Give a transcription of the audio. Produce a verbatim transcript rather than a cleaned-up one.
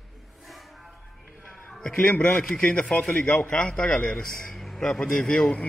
Aqui lembrando aqui que ainda falta ligar o carro, tá, galera? Pra poder ver o